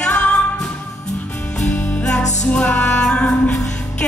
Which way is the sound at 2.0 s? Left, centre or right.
Centre.